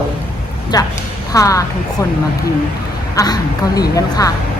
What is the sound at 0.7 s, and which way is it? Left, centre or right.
A woman's voice, centre.